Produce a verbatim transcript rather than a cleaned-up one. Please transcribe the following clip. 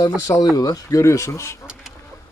Salıyorlar. Görüyorsunuz.